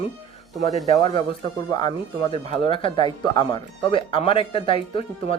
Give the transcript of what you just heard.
তোমাদের দেওয়ার ব্যবস্থা করব আমি, তোমাদের ভালো রাখার দায়িত্ব আমার। তবে আমার একটা দায়িত্ব তোমাদের।